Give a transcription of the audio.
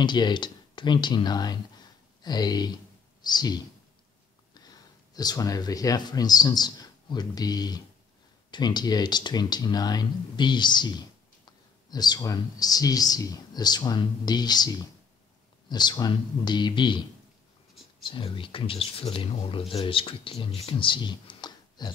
28, 29 AC. This one over here, for instance, would be 28, 29 BC. This one CC, this one DC, this one DB. So we can just fill in all of those quickly, and you can see that